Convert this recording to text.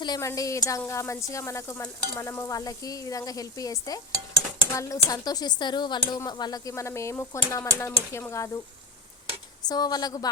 లేమండి. ఈ విధంగా మంచిగా మనము వాళ్ళకి ఈ విధంగా హెల్ప్ చేస్తే వాళ్ళు సంతోషిస్తారు. వాళ్ళకి మనం ఏమి కొన్నామన్నది ముఖ్యం కాదు. సో వాళ్ళకు.